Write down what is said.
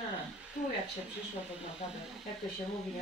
Tu jak się przyszło, to naprawdę, jak to się mówi, nie.